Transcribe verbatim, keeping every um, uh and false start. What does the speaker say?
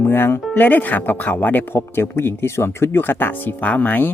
มือง และได้ถามกับเขาว่าได้พบเจอผู้หญิงที่สวมชุดยูคาตะสีฟ้าไหม